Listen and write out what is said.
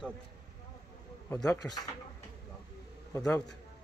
Odakle ste? Odavde.